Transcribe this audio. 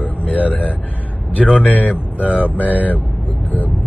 Mayor हैं, जिन्होंने मैं।